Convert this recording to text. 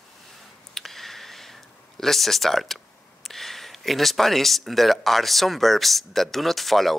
Let's start. In Spanish, there are some verbs that do not follow